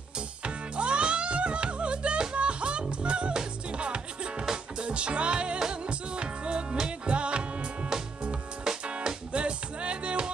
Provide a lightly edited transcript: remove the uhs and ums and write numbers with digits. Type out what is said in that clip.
All around in my hometown is too high. They're trying to put me down. They say they